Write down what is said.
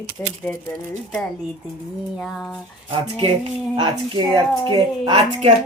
দলদলি দুনিয়া। আজকে আজকে আজকে আজকে।